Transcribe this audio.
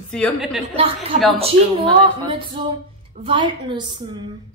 Nach Cappuccino mit so Waldnüssen.